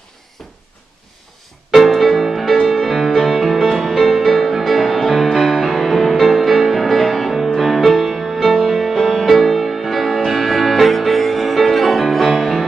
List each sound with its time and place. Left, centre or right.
2.0 s music: centre
5.4 s music: centre